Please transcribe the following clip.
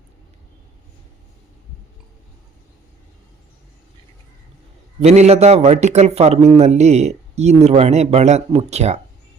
ವೆನಿಲಾದ vertical ಫಾರ್ಮಿಂಗ್ನಲ್ಲಿ ಈ ನಿರ್ವಹಣೆ ಬಹಳ ಮುಖ್ಯ.